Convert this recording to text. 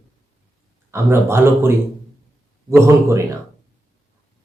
আমরা ভালো করে গ্রহণ করি না।